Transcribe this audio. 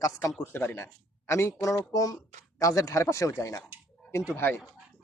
কাজকাম করতে পারি না, আমি কোনো রকম কাজের ধারে পাশেও যাই না। কিন্তু ভাই,